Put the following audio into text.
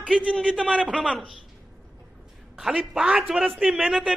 આખી જિંદગી તમારે ભણવાનું છે. ખાલી 5 વર્ષની મહેનતે.